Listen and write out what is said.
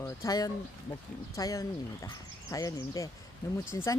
자연입니다. 자연인데 너무 진산.